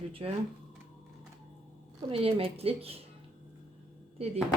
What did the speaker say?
Böleceğim. Bunu yemeklik dediğim.